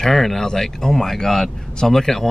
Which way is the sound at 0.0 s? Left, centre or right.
Centre.